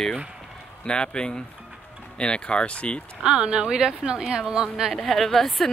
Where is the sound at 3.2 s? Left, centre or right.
Centre.